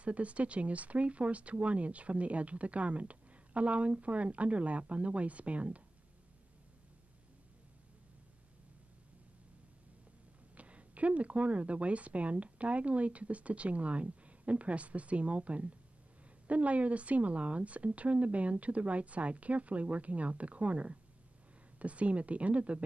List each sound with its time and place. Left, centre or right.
0.0 s speech: right
10.5 s speech: right